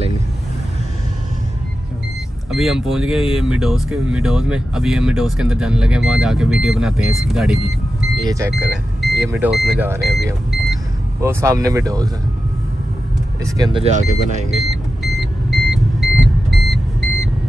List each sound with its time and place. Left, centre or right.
2.5 s speech: centre
10.5 s vehicle: centre
13.6 s speech: centre
14.5 s vehicle: centre